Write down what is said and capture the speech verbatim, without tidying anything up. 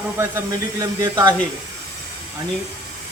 रुपयाचा मेडिक्लेम देत आहे आणि.